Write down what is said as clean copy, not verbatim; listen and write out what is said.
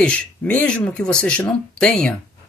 Mesmo que vocês não tenham.